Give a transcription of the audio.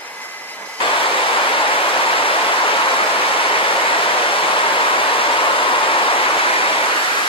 (no speech)